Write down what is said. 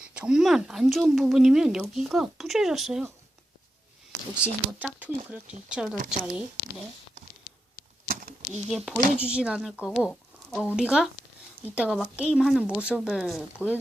정말 안 좋은 부분이면 여기가 부셔졌어요. 역시 이거 짝퉁이 그래도 2,000원짜리. 네. 이게 보여주진 않을 거고, 우리가 이따가 막 게임하는 모습을 보여.